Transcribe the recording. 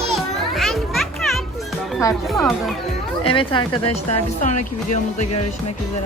Anne bak kalp. Kalpli mi aldın? Evet arkadaşlar, bir sonraki videomuzda görüşmek üzere.